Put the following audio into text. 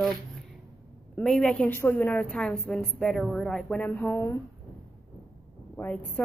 Maybe I can show you another times when it's better, or like when I'm home. Like, so.